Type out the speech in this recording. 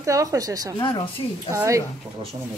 De abajo es esa. Claro, así, así Ahí. va. Con razón no me